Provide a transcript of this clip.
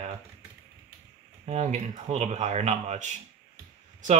I'm getting a little bit higher, not much. So